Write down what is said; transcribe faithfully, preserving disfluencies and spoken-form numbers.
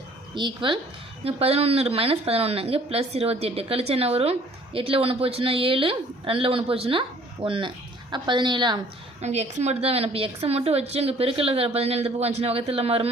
Equal இங்கே பதினொன்று minus பதினொன்று, இங்கே ப்ளஸ் இருபத்தி எட்டு. கழிச்சு என்ன வரும்? எட்டில் ஒன்று போச்சுன்னா ஏழு, ரெண்டில் ஒன்று போச்சுன்னா ஒன்று. அப்போ பதினேழா? நமக்கு எக்ஸ் மட்டும் தான் வேணும். இப்போ எக்ஸை மட்டும் வச்சு இங்கே பெருக்கல் இருக்கிற பதினேழு இந்த பக்கம் வந்துச்சுன்னா வகுத்தில் மாறுமா?